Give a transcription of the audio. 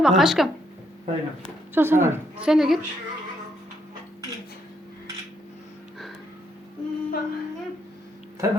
Bak aşkım. Aynen. Sen de git. Sen de git. Tamam.